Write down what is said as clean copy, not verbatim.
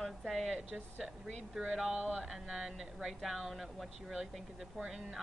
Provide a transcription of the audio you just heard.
I would say just read through it all and then write down what you really think is important.